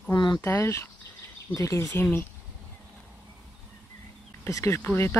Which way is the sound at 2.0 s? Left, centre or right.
Left.